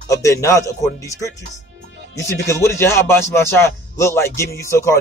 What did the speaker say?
Of their knowledge according to these scriptures. You see, because what does Yahweh Shai look like giving you so-called